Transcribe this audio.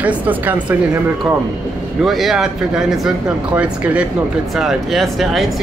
Christus kannst du in den Himmel kommen. Nur er hat für deine Sünden am Kreuz gelitten und bezahlt. Er ist der Einzige,